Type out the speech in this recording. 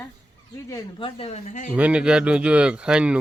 વિજયને ભર દેવાના હે. મેની ગાડું જો ખાંડનું.